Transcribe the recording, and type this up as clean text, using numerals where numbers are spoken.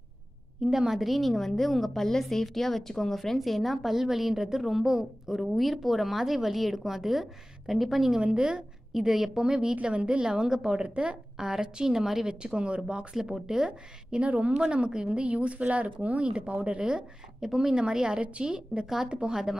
இந்த மாதிரி நீங்கள் வந்து உங்கள் பல்லை சேஃப்டியாக வச்சுக்கோங்க ஃப்ரெண்ட்ஸ். ஏன்னா பல் வலின்றது ரொம்ப ஒரு உயிர் போகிற மாதிரி வலி எடுக்கும். அது கண்டிப்பாக நீங்கள் வந்து இது எப்போவுமே வீட்டில் வந்து லவங்க பவுடரத்தை அரைச்சி இந்த மாதிரி வச்சுக்கோங்க ஒரு பாக்ஸில் போட்டு. ஏன்னா ரொம்ப நமக்கு வந்து யூஸ்ஃபுல்லாக இருக்கும் இந்த பவுடரு. எப்போவுமே இந்த மாதிரி அரைச்சி இந்த காற்று போகாத.